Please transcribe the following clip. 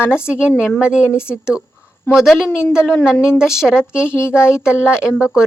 ಮನಸ್ಸಿಗೆ ನೆಮ್ಮದಿ ಎನಿಸಿತು. ಮೊದಲಿನಿಂದಲೂ ನನ್ನಿಂದ ಶರತ್ಗೆ ಹೀಗಾಯಿತಲ್ಲ ಎಂಬ.